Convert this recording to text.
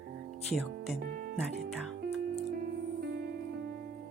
기억된 날이다.